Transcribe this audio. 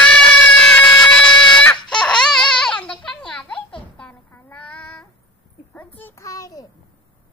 ちゃんどこに歩いてきたのかな。お家帰る。